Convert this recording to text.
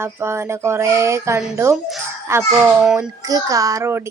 അപ്പോൾ അവനെ കുറേ കണ്ടു. അപ്പോൾ ഓൻക്ക് കാർ.